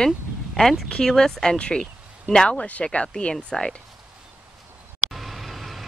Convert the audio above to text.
And keyless entry. Now let's check out the inside.